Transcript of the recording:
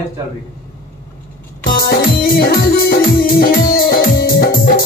चल रही है।